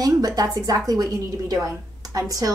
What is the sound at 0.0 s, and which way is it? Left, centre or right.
A woman's voice, right.